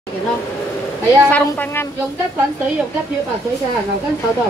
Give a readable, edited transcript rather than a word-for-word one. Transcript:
健康。係啊。 Sarung tangan. 用得滾水，用得漂白水㗎，牛筋手套。